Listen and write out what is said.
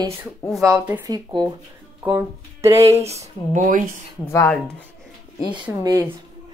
Isso, o Walter ficou com 3 bois válidos. Isso mesmo.